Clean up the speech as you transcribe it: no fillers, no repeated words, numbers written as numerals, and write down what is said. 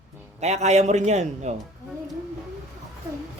Kaya kaya mo rin yan. Oh. Kaya yun, hindi ko.